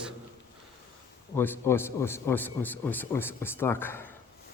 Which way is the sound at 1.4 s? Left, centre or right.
Centre.